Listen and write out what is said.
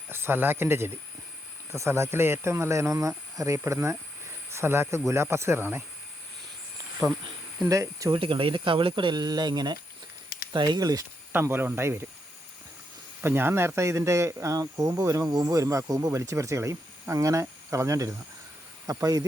സലാക്കിന്റെ ചെടി. സലാക്കിലെ ഏറ്റവും നല്ല ഇനമെന്ന് അറിയപ്പെടുന്ന സലാക്ക് ഗുലാബ് അസീറാണേ. അപ്പം ഇതിന്റെ ചുവട്ടിക്കുണ്ട്, ഇതിന്റെ കവിളിക്കൂടെ എല്ലാം ഇങ്ങനെ തൈകൾ ഇഷ്ടം പോലെ ഉണ്ടായി വരും. അപ്പം ഞാൻ നേരത്തെ ഇതിന്റെ കൂമ്പ് വരുമ്പോൾ ആ കൂമ്പ് വലിച്ചു പറിച്ച് കളയും, അങ്ങനെ കളഞ്ഞുകൊണ്ടിരുന്നു. അപ്പോൾ ഇത്.